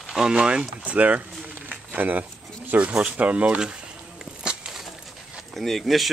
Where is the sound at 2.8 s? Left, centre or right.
Right.